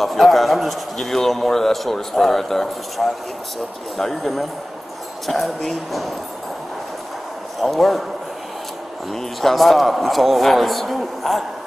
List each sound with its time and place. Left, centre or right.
0.0 s a man's voice: centre
7.6 s a man's voice: centre
9.1 s a man's voice: centre